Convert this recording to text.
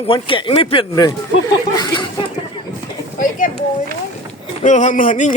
ขวัญแกะยังไม่เปลี่ยนเลย เฮ้ยเก็บโบยด้วย เออทำเหมือนนี่